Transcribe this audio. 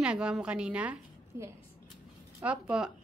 Ginagawa mo kanina? Yes. Opo.